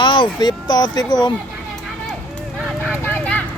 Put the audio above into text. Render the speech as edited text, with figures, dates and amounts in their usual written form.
าว10-10ครับผม